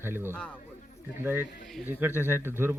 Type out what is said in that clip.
खाली बघा, तिथला एक जिकडच्या साईड धूर.